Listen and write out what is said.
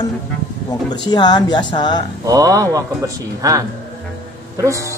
Uang kebersihan biasa. Oh, uang kebersihan. Terus